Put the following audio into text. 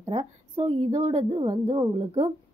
So இதோடது வந்து உங்களுக்கு.